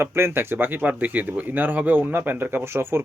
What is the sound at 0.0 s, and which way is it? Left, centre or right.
Speech, right.